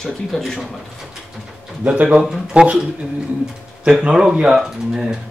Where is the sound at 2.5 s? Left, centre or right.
Right.